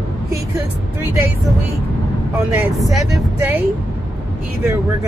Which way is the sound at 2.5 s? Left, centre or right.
Centre.